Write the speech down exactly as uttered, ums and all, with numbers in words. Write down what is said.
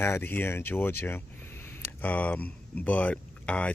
Had here in Georgia, um, but I